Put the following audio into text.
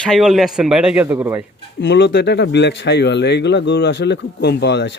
সাইওয়াল নিয়ে আসছেন ভাই, এটা কি এত করে ভাই? মূলত এটা একটা ব্ল্যাক সাইওয়াল। এইগুলা গরু আসলে খুব কম পাওয়া যায়।